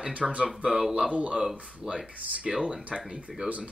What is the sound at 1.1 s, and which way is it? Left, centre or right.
Speech, right.